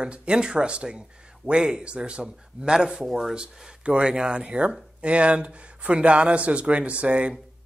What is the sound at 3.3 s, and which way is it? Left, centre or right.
Speech, centre.